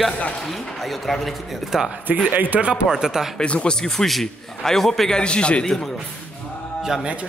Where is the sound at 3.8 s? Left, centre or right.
Centre.